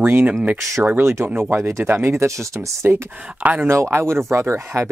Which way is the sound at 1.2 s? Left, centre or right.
Right.